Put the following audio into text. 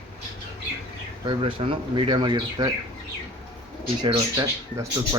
Vibration medium ಆಗಿರುತ್ತೆ. ಈ side ಅಷ್ಟೇ ದಸ್ತದ.